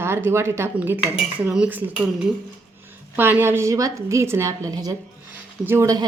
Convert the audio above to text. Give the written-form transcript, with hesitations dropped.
अर्धी वाटी टाकून घेतल्या, सगळं मिक्स करून घेऊ. पाणी अजिबात घ्यायचं नाही आपल्याला ह्याच्यात. जेवढं ह्या.